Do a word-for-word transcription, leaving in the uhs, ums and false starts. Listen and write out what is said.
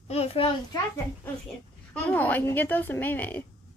I'm gonna put it on the trash then. I'm just kidding. No, I can get those at May May.